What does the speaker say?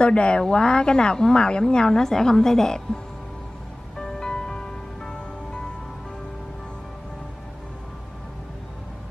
Tô đều quá, cái nào cũng màu giống nhau nó sẽ không thấy đẹp.